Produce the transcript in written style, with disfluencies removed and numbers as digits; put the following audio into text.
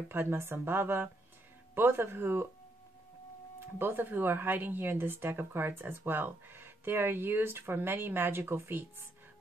Padmasambhava, both of who are hiding here in this deck of cards as well. They are used for many magical feats.